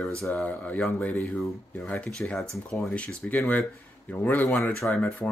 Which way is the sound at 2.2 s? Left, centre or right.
Left.